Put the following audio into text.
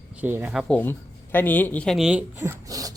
โอเคนะครับผมแค่นี้มีแค่นี้